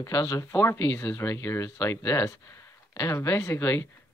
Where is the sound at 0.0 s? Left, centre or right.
Left.